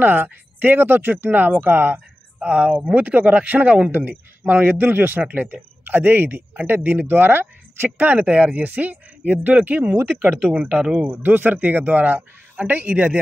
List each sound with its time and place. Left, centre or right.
0.0 s speech: right
2.4 s a man's voice: right
8.0 s a man's voice: right